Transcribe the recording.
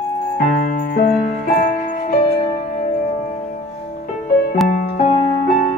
(no speech)